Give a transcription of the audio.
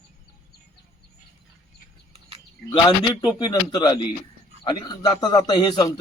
गांधी टोपी नंतर आली. आणि जाता जाता हे सांगतो.